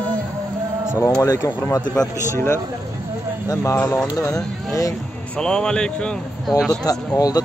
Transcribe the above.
Assalomu alaykum, hurmatli подписчик lar. Mana Marg'ilonni mana eng Assalomu alaykum. Oldi.